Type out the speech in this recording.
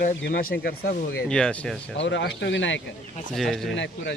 भीमाशंकर सब हो गए। Yes. और अष्टविनायक। जी। अष्टविनायक पूरा।